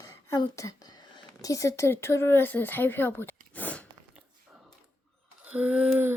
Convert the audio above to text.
아무튼 디스트리 트룰렛을 살펴보자.